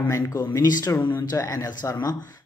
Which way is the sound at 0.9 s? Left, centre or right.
Left.